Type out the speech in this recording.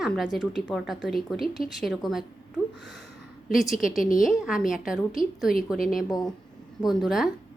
আমরা যে রুটি পরোটা তৈরি করি ঠিক সেরকম একটু লিচি কেটে নিয়ে আমি একটা রুটি তৈরি করে নেব। বন্ধুরা।